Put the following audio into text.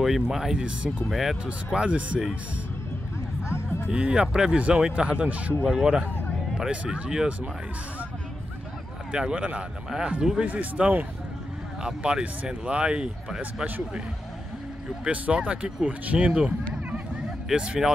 Aí mais de 5 metros, quase 6. E a previsão aí tava dando chuva agora para esses dias, mas até agora nada. Mas as nuvens estão aparecendo lá e parece que vai chover. E o pessoal tá aqui curtindo esse final.